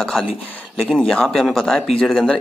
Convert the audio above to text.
खाली, लेकिन यहाँ पे हमें पता है पीजेड के अंदर।